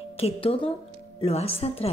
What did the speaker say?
Que todo lo has atraído.